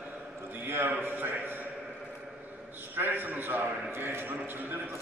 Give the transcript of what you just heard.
With the Year of Faith, strengthens our engagement to live the